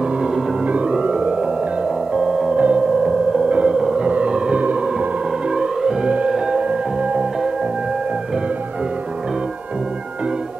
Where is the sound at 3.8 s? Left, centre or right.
Centre.